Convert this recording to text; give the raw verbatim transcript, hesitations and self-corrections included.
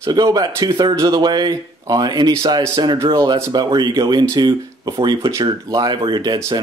So go about two thirds of the way on any size center drill. That's about where you go into before you put your live or your dead center.